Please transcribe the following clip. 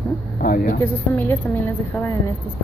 ¿No? Ah, ya. Y que sus familias también les dejaban en estos.